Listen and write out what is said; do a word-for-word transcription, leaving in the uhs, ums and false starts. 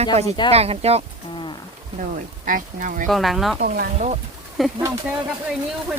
คอยสิกลางคันจ้อง อ่า โดยไปน้องเลย กองหลังเนาะ กองหลังโลดน้องเจอกับเอ้ยนิ้วเพิ่น.